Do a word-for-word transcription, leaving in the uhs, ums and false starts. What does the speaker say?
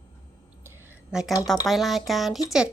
รายการต่อไปรายการที่ เจ็ด